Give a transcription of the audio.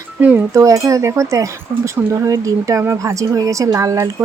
তো এখানে দেখো খুব সুন্দর হয়ে ডিমটা আমার ভাজি হয়ে গেছে লাল লাল করে।